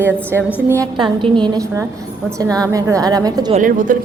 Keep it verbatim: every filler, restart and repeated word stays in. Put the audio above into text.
যাচ্ছে। আমি বলছি, নিয়ে একটা আংটি নিয়ে নে শোনা। বলছে না, আমি একটা, আর আমি একটা জলের বোতল।